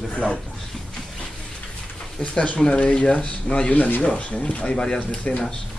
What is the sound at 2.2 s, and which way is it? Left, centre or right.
Speech, left.